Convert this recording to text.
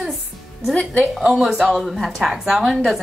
They almost all of them have tags. That one doesn't.